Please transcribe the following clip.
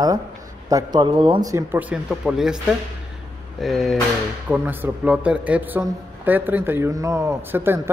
Tacto algodón, 100% poliéster, con nuestro plotter Epson T3170.